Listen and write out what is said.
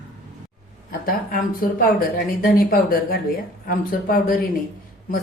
आता आमचूर पावडर आणि धने पावडर घालूया. आमचूर पावडरीने.